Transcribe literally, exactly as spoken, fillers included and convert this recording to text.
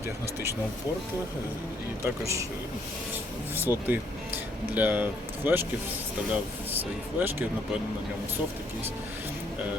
Діагностичного порту е, і також е, в слоти для флешки вставляв свої флешки, напевно, на ньому софт якийсь. Е,